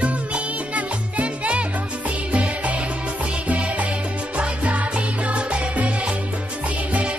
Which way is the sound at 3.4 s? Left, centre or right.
Right.